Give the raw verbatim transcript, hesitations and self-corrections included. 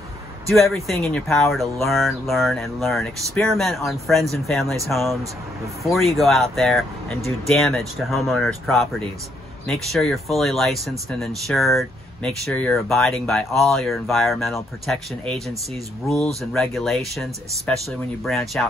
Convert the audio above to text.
Do everything in your power to learn, learn, and learn. Experiment on friends and family's homes before you go out there and do damage to homeowners' properties. Make sure you're fully licensed and insured. Make sure you're abiding by all your Environmental Protection Agency's rules and regulations, especially when you branch out.